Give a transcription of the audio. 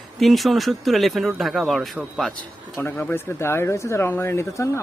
369 elephant road, Dhaka 1205। Contact number স্ক্রিনে দেওয়াই রয়েছে, যারা অনলাইনে নিতে চান।